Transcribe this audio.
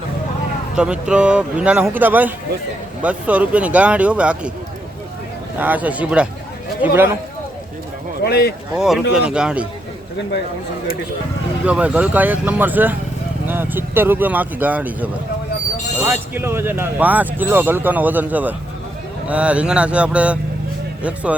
તો મિત્રો, ભીંડાના શું કીધા ભાઈ? 200 રૂપિયાની ગાંહડી હો ભાઈ આખી. આ છે સીબડા. સીબડાનું 100 રૂપિયાની ગાંહડી. જો ભાઈ, ગલકા એક નંબર છે ને 70 રૂપિયામાં આખી ગાંહડી છે ભાઈ. 5 કિલો વજન આવે. 5 કિલો ગલકાનો વજન છે ભાઈ. રીંગણા છે આપણે 100.